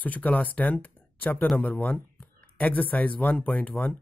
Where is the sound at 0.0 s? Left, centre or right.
Left.